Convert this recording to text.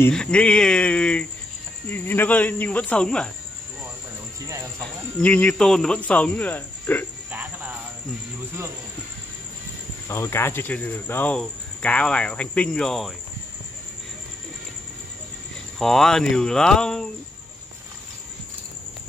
Nghĩ nó có nhưng vẫn sống à? Đúng rồi, phải 9 ngày còn sống đấy. Như tôn vẫn sống rồi. Cá chắc là nhiều xương. Rồi cá chưa được đâu. Cá này nó thành tinh rồi. Khó nhiều lắm.